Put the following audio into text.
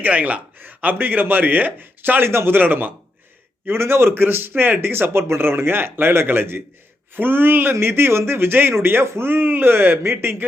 அப்படிங்கிற மாதிரி ஸ்டாலின் தான் முதலிடமா. இவனுங்க ஒரு கிறிஸ்டியானிட்டிக்கு சப்போர்ட் பண்ணுறவனுங்க. Loyola college full நிதி வந்து விஜயினுடைய ஃபுல் மீட்டிங்க்கு.